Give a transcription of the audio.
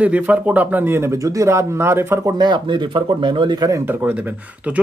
Refer code আপনার নিয়ে নেবে। যদি না রেফার কোড নেয়, আপনি refer code manually এখানে এন্টার করে দেবেন। তো।